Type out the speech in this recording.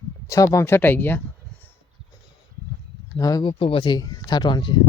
6 pump છટાઈ ગયા. હવે બપોર પછી છાંટવાનું છે.